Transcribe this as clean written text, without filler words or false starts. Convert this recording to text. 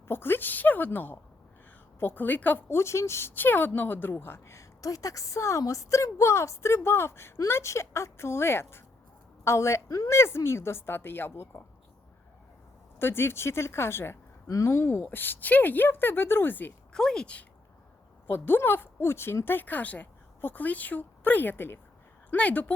Поклич ще одного. Покликав учень ще одного друга. Той так само стрибав, стрибав, наче атлет, але не зміг достати яблуко. Тоді вчитель каже: "Ну, ще є в тебе друзі, клич". Подумав учень та й каже: "Покличу приятелів. Най допоможуть".